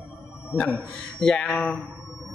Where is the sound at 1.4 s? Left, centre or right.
Centre.